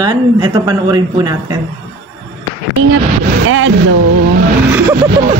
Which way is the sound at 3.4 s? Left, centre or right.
Right.